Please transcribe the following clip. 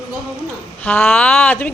হ্যাঁ, তুমি।